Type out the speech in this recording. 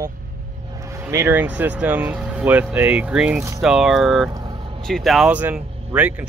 Metering system with a Greenstar 2000 rate control.